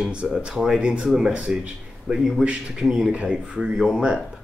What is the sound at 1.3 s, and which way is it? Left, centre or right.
Speech, right.